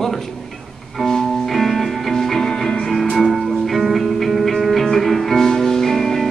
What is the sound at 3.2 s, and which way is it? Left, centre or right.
Music, centre.